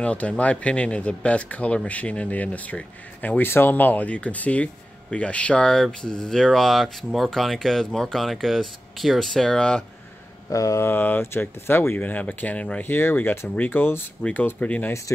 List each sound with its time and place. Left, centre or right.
0.0 s speech: left
3.4 s speech: left
5.7 s speech: centre
10.5 s a sound: left
10.9 s speech: left
12.1 s speech: left
12.8 s speech: left
14.6 s speech: left
15.1 s speech: left